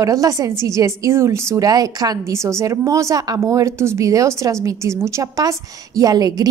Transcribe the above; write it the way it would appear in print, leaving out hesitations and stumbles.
La sencillez y dulzura de Candy, sos hermosa, amo ver tus videos, transmitís mucha paz y alegría.